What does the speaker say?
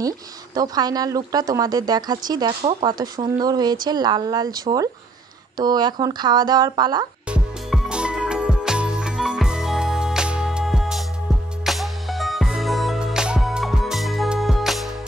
তো ফাইনাল লুকটা তোমাদের দেখাচ্ছি, দেখো কত সুন্দর হয়েছে লাল লাল ঝোল। তো এখন খাওয়া দাওয়ার পালা।